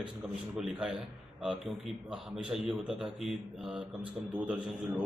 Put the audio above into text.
Election commission को लिखा है, क्योंकि हमेशा ये होता था कि कम से कम 2 दर्जन जो लोग।